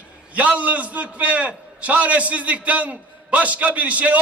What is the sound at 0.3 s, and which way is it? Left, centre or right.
A man's voice, right.